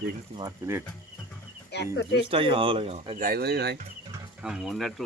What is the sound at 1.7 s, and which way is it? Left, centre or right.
Speech, left.